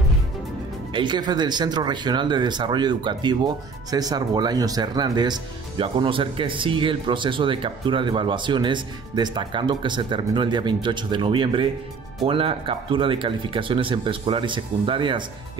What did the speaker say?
El jefe del Centro Regional de Desarrollo Educativo, César Bolaños Hernández, dio a conocer que sigue el proceso de captura de evaluaciones, destacando que se terminó el día 28 de noviembre con la captura de calificaciones en preescolar y secundarias.